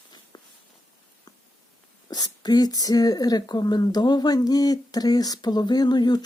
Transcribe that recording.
Спиці рекомендовані 3,5.